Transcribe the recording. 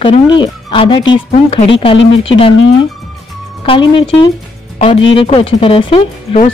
करूँगी। आधा टीस्पून खड़ी काली मिर्ची डालनी है। काली मिर्ची और जीरे को अच्छी तरह से रोस्ट।